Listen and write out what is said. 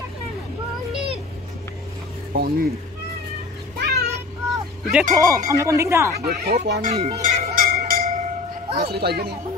पानी। देखो, हमने कौन दिख रहा? देखो पानी। मछली तो आई नहीं।